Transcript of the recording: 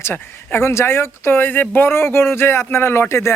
আচ্ছা, এখন যাই হোক, তো এই যে বড় গরু যে আপনারা লটে দেন।